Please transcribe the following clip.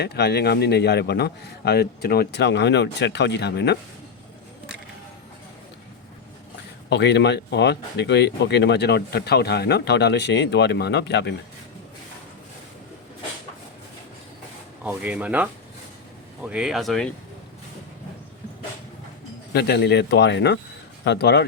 တခါလေး9မိနစ်နဲ့ရတယ်ပေါ့နော်။အဲကျွန်တော်6 5မိနစ်ချက်ထောက်ကြည့်ထားမယ်နော်။ Okay ဒီမှာဟောဒီကို okay ဒီမှာကျွန်တော်ထောက်ထားရနော်ထောက်ထားလို့ရှိရင်သူကဒီမှာနော်ပြပေးမယ်။ Okay မှာနော်။ Okay အဲဆိုရင်လက်တံလေးလည်းသွားတယ်နော်အဲသွားတော့။